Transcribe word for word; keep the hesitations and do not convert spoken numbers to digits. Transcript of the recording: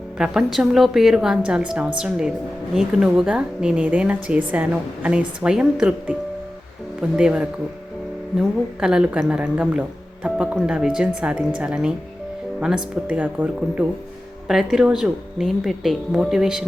ప్రపంచంలో పేరుగాంచాల్సిన అవసరం లేదు. నీకు నువ్వుగా నేను ఏదైనా చేశాను అనే స్వయం తృప్తి పొందే వరకు నువ్వు కలలు కన్న రంగంలో తప్పకుండా విజయం సాధించాలని మనస్ఫూర్తిగా కోరుకుంటూ, ప్రతిరోజు నేను పెట్టే మోటివేషన్.